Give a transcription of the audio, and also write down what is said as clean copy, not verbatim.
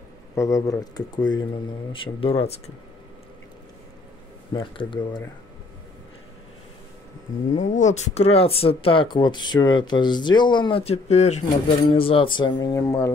Подобрать, какую именно. В общем, дурацкая, мягко говоря. Ну вот, вкратце так вот все это сделано теперь. Модернизация минимальная.